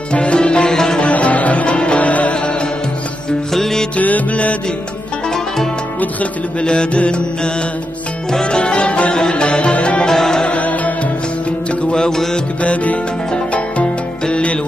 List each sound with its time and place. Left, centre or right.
0.1 s music: left
1.0 s music: left
3.5 s music: centre
3.9 s music: left
6.6 s music: left
10.0 s music: centre
10.4 s music: left
11.9 s music: centre
12.6 s music: left